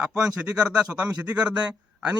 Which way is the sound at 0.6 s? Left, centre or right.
Centre.